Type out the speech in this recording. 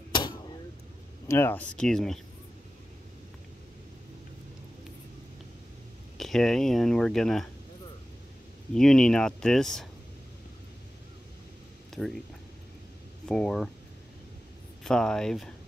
Oh, excuse me. Okay, and we're gonna uni-knot this. 3, 4, 5.